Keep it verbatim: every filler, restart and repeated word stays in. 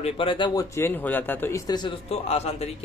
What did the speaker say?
Wallpaper रहता है वो चेंज हो जाता है। तो इस तरह से दोस्तों आसान तरीके।